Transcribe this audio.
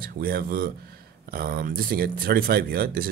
We have this thing at 35 here. This